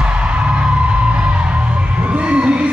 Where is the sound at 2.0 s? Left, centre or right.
Right.